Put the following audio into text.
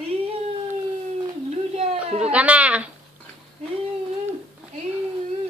Duduk kana.